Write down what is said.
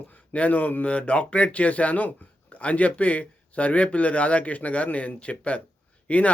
నేను డాక్టరేట్ చేశాను అని చెప్పి సర్వేపల్లి రాధాకృష్ణ గారు నేను చెప్పారు. ఈయన.